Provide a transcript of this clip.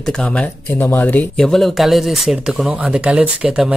எடுத்துக்காம இந்த மாதிரி எவ்வளவு கேலரிஸ் எடுத்துக்கணும், அந்த கேலரிஸ்க்கு ஏற்ற மாதிரி.